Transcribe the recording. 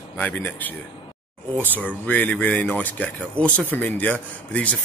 Maybe next year. Also a really, really nice gecko, also from India, but these are